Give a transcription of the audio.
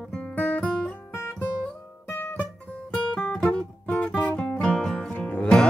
(no speech)